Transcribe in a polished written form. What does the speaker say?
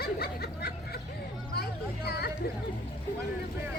Bye, tita.